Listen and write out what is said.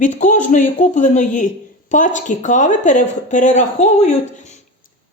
Від кожної купленої пачки кави перераховують.